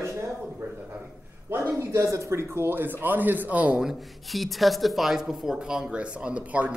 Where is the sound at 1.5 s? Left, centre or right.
Right.